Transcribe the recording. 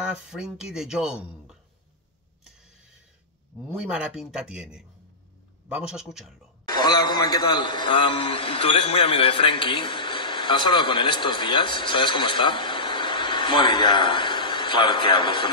Frenkie de Jong. Muy mala pinta tiene. Vamos a escucharlo. Hola, Koeman, ¿qué tal? Tú eres muy amigo de Frenkie. ¿Has hablado con él estos días? ¿Sabes cómo está? Bueno, ya, claro que hablo con